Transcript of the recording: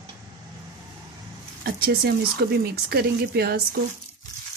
अच्छे से हम इसको भी मिक्स करेंगे प्याज को।